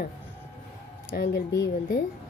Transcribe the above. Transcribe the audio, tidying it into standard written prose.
Angle B வந்து.